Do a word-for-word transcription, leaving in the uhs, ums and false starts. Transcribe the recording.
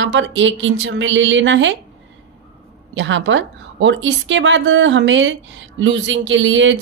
पर एक इंच हमें ले लेना है यहाँ पर। और इसके बाद हमें लूजिंग के लिए।